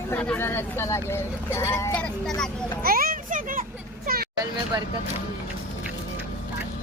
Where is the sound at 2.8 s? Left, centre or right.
Right.